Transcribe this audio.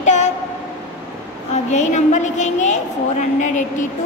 अब यही नंबर लिखेंगे 482।